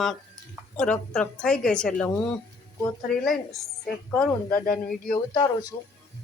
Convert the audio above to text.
રક્ત રક્ત થઈ ગઈ છે, એટલે હું કોથળી લઈને ચેક કરું ને દાદાનો વિડીયો ઉતારું છું.